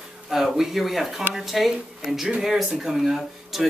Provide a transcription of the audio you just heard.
Here we have Connor Tate and Drew Harrison coming up to